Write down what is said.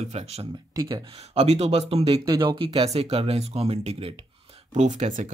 Fraction में, ठीक है। अभी तो बस तुम देखते जाओ कि कैसे कर रहे हैं इसको हम इंटीग्रेट, प्रूफ कैसे कर।